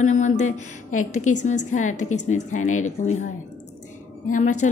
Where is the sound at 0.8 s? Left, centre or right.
Left.